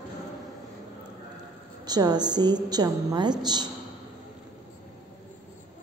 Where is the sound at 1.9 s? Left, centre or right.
Centre.